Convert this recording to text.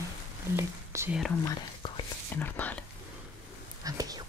Leggero male al collo, è normale. Anche io.